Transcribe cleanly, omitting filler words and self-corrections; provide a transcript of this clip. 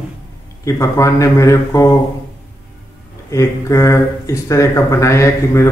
कि भगवान ने मेरे को एक इस तरह का बनाया है कि मेरे।